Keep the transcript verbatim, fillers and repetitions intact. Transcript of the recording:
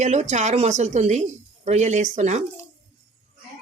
రొయ్యలు చారు మసులుతుంది, రొయ్యలు వేస్తున్నా.